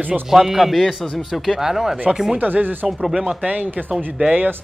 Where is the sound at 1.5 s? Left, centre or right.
Centre.